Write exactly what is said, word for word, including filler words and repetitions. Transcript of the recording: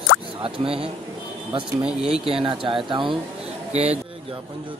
साथ में है। बस मैं यही कहना चाहता हूँ कि ज्ञापन जो।